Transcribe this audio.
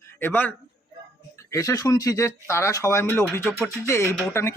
এবার এসে শুনছি যে তারা সবাই মিলে অভিযোগ করছে যে এই বউটা নাকি।